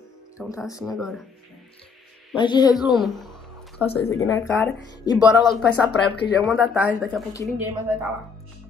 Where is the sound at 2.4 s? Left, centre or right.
Centre.